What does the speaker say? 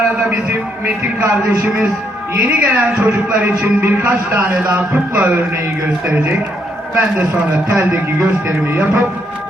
Arada bizim Metin kardeşimiz yeni gelen çocuklar için birkaç tane daha kukla örneği gösterecek. Ben de sonra teldeki gösterimi yapıp.